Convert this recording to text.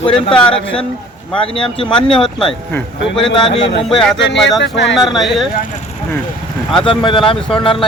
पर्यंत आरक्षण मागणी आमची मान्य होत नाही तोपर्यंत आम्ही मुंबई आझाद मैदान सोडणार नाहीये. आझाद मैदान आम्ही सोडणार नाही.